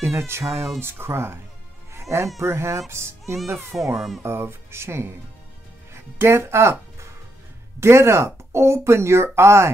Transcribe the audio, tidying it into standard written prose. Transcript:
In a child's cry, and perhaps in the form of shame. Get up! Get up! Open your eyes!